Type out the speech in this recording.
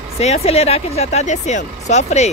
Sem acelerar que ele já tá descendo. Só freio.